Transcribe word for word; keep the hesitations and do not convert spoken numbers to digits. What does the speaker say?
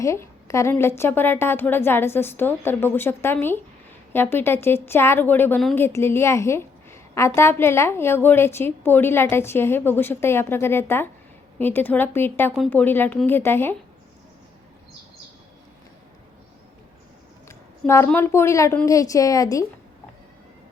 कारण लच्छा पराठा हा थोडा जाडच असतो. तर बघू शकता मी या पिठाचे चार गोळे बनवून घेतलेली आहे. आता आपल्याला या गोळ्याची पोळी लाटायची आहे. बघू शकता या प्रकारे आता मी इथे थोडा पीठ टाकून पोळी लाटून घेत आहे. नॉर्मल पोळी लाटून घ्यायची आहे आधी.